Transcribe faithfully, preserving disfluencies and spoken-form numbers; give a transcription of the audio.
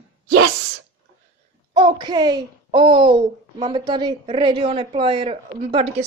Yes! OK. Oh, máme tady Ready on a Player Badge.